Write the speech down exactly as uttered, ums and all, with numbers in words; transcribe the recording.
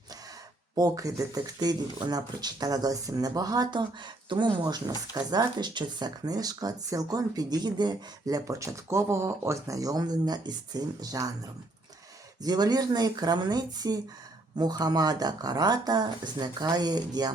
Поки детективів вона прочитала зовсім небагато, тому можна сказати, що ця книжка цілком підійде для початкового ознайомлення із цим жанром. З ювелірної крамниці Мухаммада Карата зникає діамант.